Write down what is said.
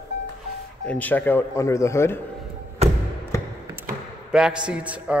And check out under the hood. Back seats are